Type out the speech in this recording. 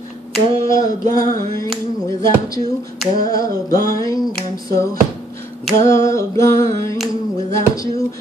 The blind without you, the blind, I'm so the blind without you.